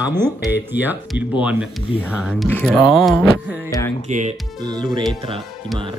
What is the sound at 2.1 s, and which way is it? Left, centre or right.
Music, centre.